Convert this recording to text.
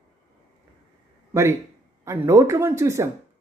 మరి ఆ నోట్లు మనం చూసాం.